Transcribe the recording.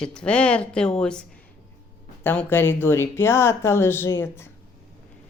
Четверте ось. Там в коридорі п'ята лежить.